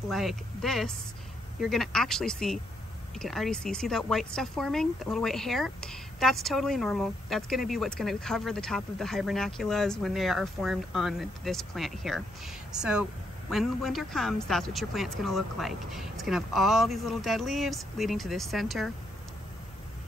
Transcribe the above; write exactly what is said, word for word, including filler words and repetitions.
Like this, you're gonna actually see, you can already see, see that white stuff forming, that little white hair? That's totally normal. That's gonna be what's gonna cover the top of the hibernaculas when they are formed on this plant here. So when winter comes, that's what your plant's gonna look like. It's gonna have all these little dead leaves leading to this center.